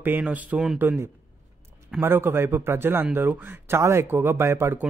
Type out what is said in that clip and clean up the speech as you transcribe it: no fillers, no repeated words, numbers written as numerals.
Pain వస్తూ ఉంటుంది. మరొక వైపు ప్రజలందరూ చాలా ఎక్కువగా భయపడుకుంటారు.